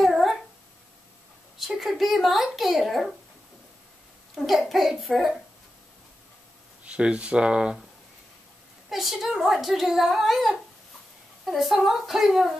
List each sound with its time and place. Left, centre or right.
0.0 s a sound: centre
1.8 s a child's voice: centre
4.4 s a child's voice: centre
6.8 s speech: centre
8.8 s a child's voice: centre